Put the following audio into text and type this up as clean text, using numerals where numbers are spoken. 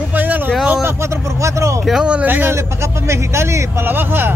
Ahí de los compas 4x4. ¿Qué óvole, Cáiganle para acá, para Mexicali, para la baja.